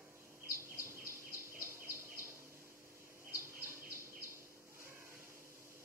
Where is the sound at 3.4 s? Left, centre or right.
Right.